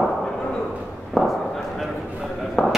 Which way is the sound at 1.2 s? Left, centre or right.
Centre.